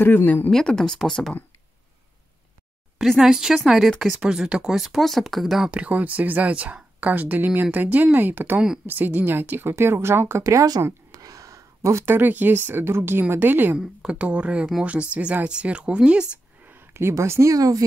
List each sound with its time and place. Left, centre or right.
0.0 s speech: left
0.5 s speech: centre
3.0 s speech: centre
5.7 s speech: centre
10.4 s speech: right
11.1 s a sound: right
12.1 s speech: right
13.7 s speech: centre
16.6 s speech: right